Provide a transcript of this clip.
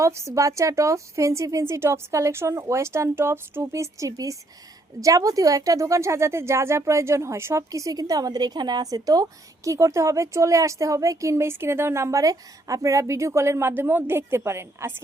Tops, বাচ্চা tops, fancy fancy tops collection, western tops, two piece, three piece, যাবতীয় একটা দোকান সাজাতে যা যা প্রয়োজন হয় সব কিছুই কিন্তু আমাদের এখানে আছে। তো কি করতে হবে, চলে আসতে হবে, কিংবা স্ক্রিনে দেওয়া নাম্বারে আপনারা ভিডিও কলের মাধ্যমেও দেখতে পারেন। আজকে।